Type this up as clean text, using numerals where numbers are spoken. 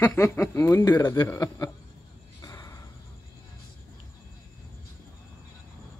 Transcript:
Mundur tuh.